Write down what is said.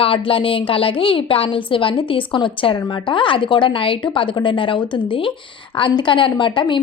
రాడ్లని ఇంకా అలాగే ఈ ప్యానల్స్ ఇవన్నీ తీసుకొని వచ్చారనమాట. అది కూడా నైట్ 11:30 అవుతుంది. అందుకని అనమాట మేము.